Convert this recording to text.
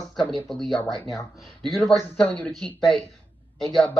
Is coming in for Leo right now. The universe is telling you to keep faith in your